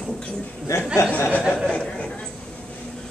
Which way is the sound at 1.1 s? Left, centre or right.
Left.